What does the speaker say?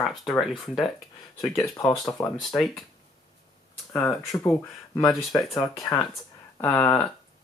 Traps directly from deck, so it gets past stuff like Mistake. Triple Majespecter Cat.